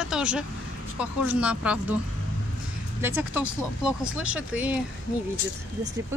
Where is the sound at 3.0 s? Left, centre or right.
Centre.